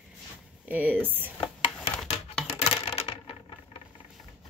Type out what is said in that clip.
Is.